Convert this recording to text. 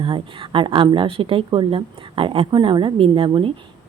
হয়। আর আমরাও সেটাই করলাম। আর এখন আমরা বৃন্দাবনে।